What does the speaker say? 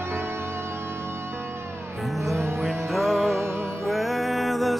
In the window where the